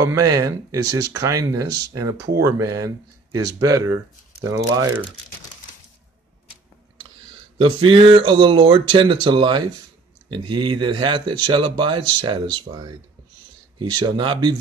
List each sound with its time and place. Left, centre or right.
0.0 s speech: centre
7.5 s speech: right